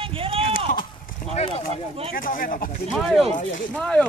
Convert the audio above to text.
Mayo, mayo.